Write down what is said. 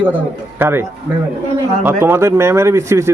কারে? আর তোমাদের ম্যামের বেশি বেশি।